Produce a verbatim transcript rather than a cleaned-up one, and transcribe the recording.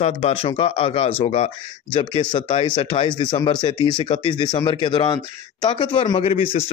साथ बारिशों का आगाज़ होगा, जबकि सत्ताईस अट्ठाईस दिसंबर से तीस इकतीस दिसंबर के दौरान ताकतवर मगरबी सिस्टम।